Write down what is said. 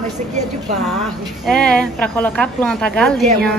Isso aqui é de barro. É, pra colocar planta, a galinha.